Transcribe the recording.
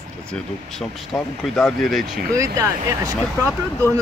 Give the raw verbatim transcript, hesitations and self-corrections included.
Quer dizer, do São Cristóvão cuidaram direitinho. Cuidado, acho que o próprio dono.